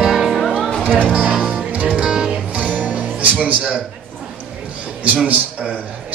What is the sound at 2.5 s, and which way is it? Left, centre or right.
Music, right.